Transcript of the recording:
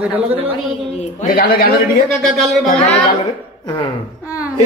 ଗାଲରେ, ଗାଲରେ ଟିକେ, ଗାଲରେ, ଗାଲରେ। ହଁ।